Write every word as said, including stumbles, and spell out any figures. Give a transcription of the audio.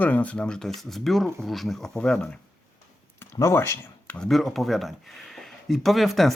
Sugerujący nam, że to jest zbiór różnych opowiadań. No właśnie, zbiór opowiadań. I powiem w ten